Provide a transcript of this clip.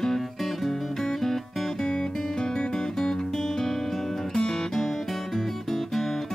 (no speech)